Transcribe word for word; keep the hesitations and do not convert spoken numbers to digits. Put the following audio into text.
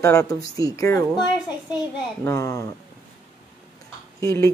A lot of sticker, oh. Of course, I save it. Na. Hilig.